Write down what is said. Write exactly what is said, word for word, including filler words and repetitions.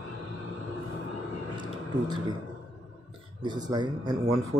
two three. This is line, and one four.